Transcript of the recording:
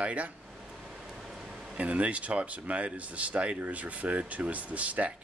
And in these types of motors, the stator is referred to as the stack.